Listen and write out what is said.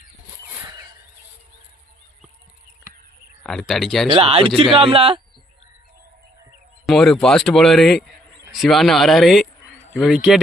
அடுத்து அடிக்காரு. இல்ல, அடிச்சிருக்காம்ல. ஒரு ஃபாஸ்ட் பவுலரு சிவான வராரு. இப்போ விக்கெட்.